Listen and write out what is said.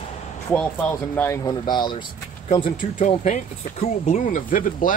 $12,900. Comes in two-tone paint. It's the cool blue and the vivid black.